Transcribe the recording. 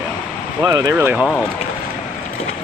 Whoa, they really hauled.